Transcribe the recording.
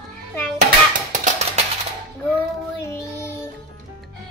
Nangka. Gurih.